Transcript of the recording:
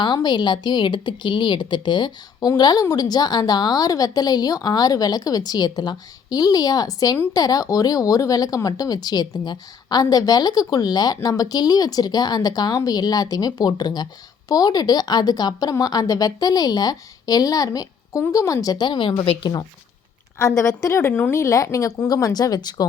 காம்பை எல்லாத்தையும் எடுத்து கிள்ளி எடுத்துட்டு உங்களால் முடிஞ்சால் அந்த 6 வெத்தலையிலையும் 6 விளக்கு வச்சு ஏற்றலாம். இல்லையா சென்டராக ஒரே ஒரு விளக்கை மட்டும் வச்சு ஏற்றுங்க. அந்த விளக்குக்குள்ளே நம்ம கிள்ளி வச்சுருக்க அந்த காம்பு எல்லாத்தையுமே போட்டுருங்க. போட்டுட்டு அதுக்கப்புறமா அந்த வெத்தலையில் எல்லாருமே குங்குமஞ்சத்தை நம்ம வைக்கணும். அந்த வெத்தலையோட நுனியில் நீங்கள் குங்குமஞ்சா வச்சுக்கோங்க.